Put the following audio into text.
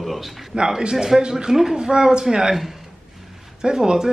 Nou, is dit feestelijk genoeg of wat vind jij? Het heeft wel wat, hè?